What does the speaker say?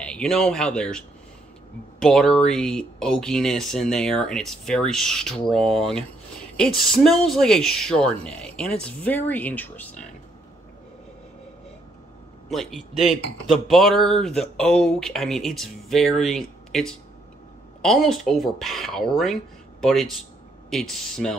You know how there's buttery oakiness in there, and it's very strong. It smells like a Chardonnay, and it's very interesting. Like, the butter, the oak, I mean, it's almost overpowering, but it smells.